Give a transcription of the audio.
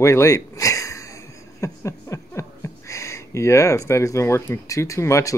Way late. Yes, Daddy's been working too much.